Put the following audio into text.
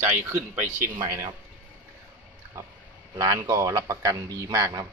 ใจขึ้นไปเชียงใหม่นะครับ ครับ ร้านก็รับประกันดีมากนะครับ